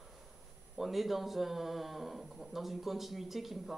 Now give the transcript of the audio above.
On est dans une continuité qui me paraît.